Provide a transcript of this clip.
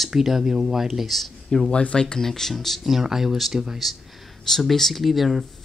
Speed up your wireless, your Wi-Fi connections in your iOS device. So basically there are